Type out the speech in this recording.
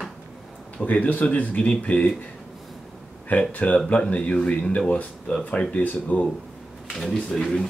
Okay, this guinea pig had blood in the urine. That was 5 days ago, and this is the urine.